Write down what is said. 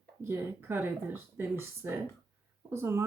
G karedir demişse o zaman.